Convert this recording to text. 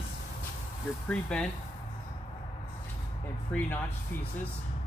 Your pre-bent and pre-notched pieces.